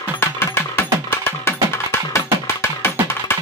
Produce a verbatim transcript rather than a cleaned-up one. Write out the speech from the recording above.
(no speech)